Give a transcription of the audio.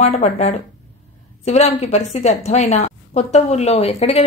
పడ్డాడు. శివరాంకి పరిస్థితి అర్థమైనా కొత్త ఊర్లో ఎక్కడికి